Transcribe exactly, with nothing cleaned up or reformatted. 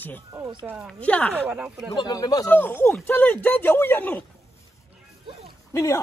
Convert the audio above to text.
Oh, sir. Yeah. Me boss. Oh, oh, chale, gya deɛ woyɛ no. Me nua.